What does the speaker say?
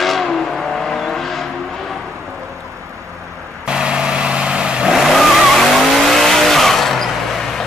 (no speech)